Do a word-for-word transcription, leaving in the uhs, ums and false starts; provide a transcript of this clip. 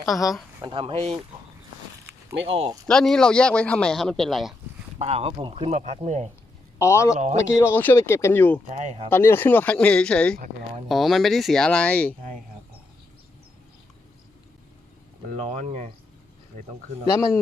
อ่าฮะ มันทำให้ไม่ออก แล้วนี้เราแยกไว้ทำไมฮะมันเป็นอะไรอ่ะ เปล่าครับผมขึ้นมาพักเหนื่อย อ๋อ ร้อน เมื่อกี้เราก็ช่วยไปเก็บกันอยู่ ใช่ครับ ตอนนี้เราขึ้นมาพักเหนื่อยเฉย พักร้อน อ๋อ มันไม่ได้เสียอะไร ใช่ครับ มันร้อนไงเลยต้องขึ้นมา แล้วมัน